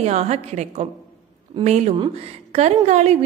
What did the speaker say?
கிடைக்கும். மேலும் கருங்காலி.